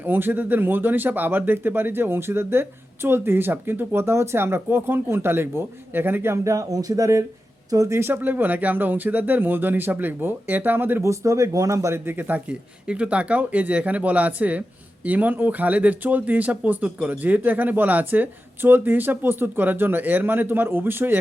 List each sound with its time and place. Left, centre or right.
0.0 s speech: right
6.3 s speech: right
11.0 s speech: right